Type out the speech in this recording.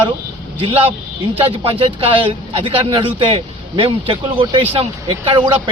జిల్లా ఇన్ఛార్జ్ పంచాయతీ అధికారిని అడిగితే మేము చెక్కులు కొట్టేసినాం, ఎక్కడ కూడా.